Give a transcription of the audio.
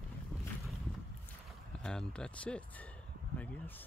And that's it, I guess.